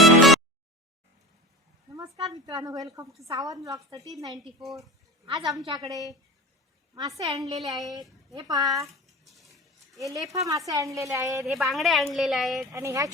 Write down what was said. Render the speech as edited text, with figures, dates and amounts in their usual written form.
नमस्कार मित्रांनो, welcome to Sawant blog 1394. आज आमच्याकडे मासे आणलेले आहेत. हे पहा, हे लेफा मासे आणलेले आहेत, हे बांगडे आणलेले आहेत आणि ह्या.